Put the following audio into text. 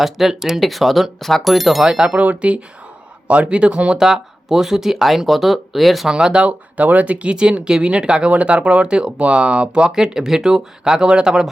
Atlantic সদন স্বাক্ষরিত হয়। তার পরবর্তী অর্পিত ক্ষমতা প্রসূতি আইন কত এর সংজ্ঞা দাও। তারপরে হচ্ছে কিচেন ক্যাবিনেট কাকে বলে? তার পরবর্তী পকেট ভেটো কাকে বলে? তারপরে।